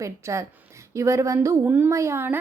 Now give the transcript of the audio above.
பெற்றார். இவர் வந்து உண்மையான